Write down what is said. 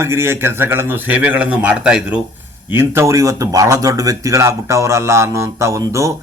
ಗಿರಿಯ ಕೆಲಸಗಳನ್ನು, ಸೇವೆಗಳನ್ನು ಮಾಡ್ತಾಯಿದ್ರು. ಇಂಥವ್ರು ಇವತ್ತು ಭಾಳ ದೊಡ್ಡ ವ್ಯಕ್ತಿಗಳಾಗ್ಬಿಟ್ಟವರಲ್ಲ ಅನ್ನುವಂಥ ಒಂದು.